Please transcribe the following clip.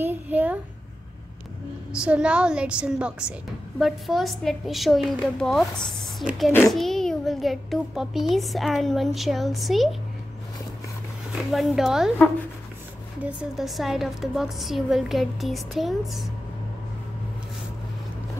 Here. So now let's unbox it. But first let me show you the box. You can see you will get two puppies and one Chelsea, one doll. This is the side of the box. You will get these things.